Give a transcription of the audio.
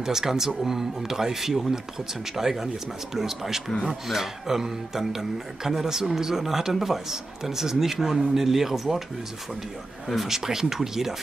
Das Ganze um 300, 400% steigern, jetzt mal als blödes Beispiel, ne? Dann kann er das irgendwie so, dann hat er einen Beweis. Dann ist es nicht nur eine leere Worthülse von dir. Weil Versprechen tut jeder.